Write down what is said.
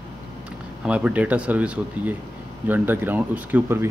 हमारे पास data service होती है जो अंडरग्राउंड, उसके ऊपर भी।